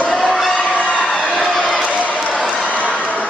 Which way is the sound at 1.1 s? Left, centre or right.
Left.